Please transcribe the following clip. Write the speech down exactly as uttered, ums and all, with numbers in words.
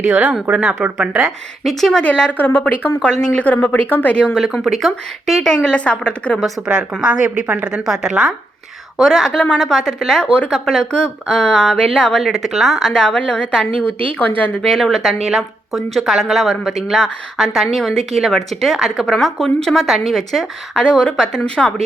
வீடியோவில் உங்க கூட நான் அப்லோட் பண்ணுறேன். நிச்சயமாக அது எல்லாருக்கும் ரொம்ப பிடிக்கும், குழந்தைங்களுக்கும் ரொம்ப பிடிக்கும், பெரியவங்களுக்கும் பிடிக்கும். டீ டைங்களில் சாப்பிட்றதுக்கு ரொம்ப சூப்பராக இருக்கும். வாங்க எப்படி பண்ணுறதுன்னு பார்த்துடலாம். ஒரு அகலமான பாத்திரத்தில் ஒரு கப்பளவுக்கு வெள்ளை அவல் எடுத்துக்கலாம். அந்த அவலில் வந்து தண்ணி ஊற்றி கொஞ்சம் அந்த மேலே உள்ள தண்ணியெல்லாம் கொஞ்சம் கலங்கலாக வரும் பார்த்திங்களா, அந்த தண்ணி வந்து கீழே வடிச்சிட்டு அதுக்கப்புறமா கொஞ்சமாக தண்ணி வச்சு அதை ஒரு பத்து நிமிஷம் அப்படியே.